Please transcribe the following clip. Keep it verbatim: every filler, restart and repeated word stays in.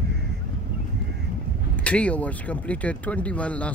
Three overs completed, twenty-one last.